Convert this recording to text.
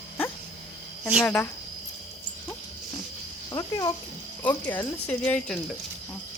എന്നാടാ? അതൊക്കെ okay okay, എല്ലാം ശരിയായിട്ടുണ്ട്.